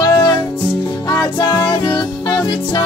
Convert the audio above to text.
Words. I died 100 times.